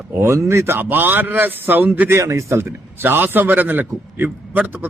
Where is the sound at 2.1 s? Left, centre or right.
Right.